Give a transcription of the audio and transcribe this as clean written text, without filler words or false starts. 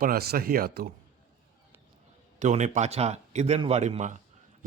પણ અસહ્ય હતું. તેઓને પાછા એદનવાડીમાં.